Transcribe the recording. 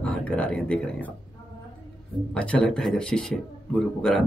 आहार करा रहे हैं, देख रहे हैं आप। अच्छा लगता है जब शिष्य गुरु को करा।